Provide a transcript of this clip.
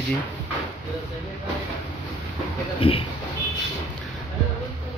जी।